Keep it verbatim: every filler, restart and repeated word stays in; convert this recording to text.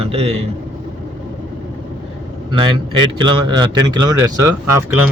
అంటే nine eight kilo ten kilometers half kilometer.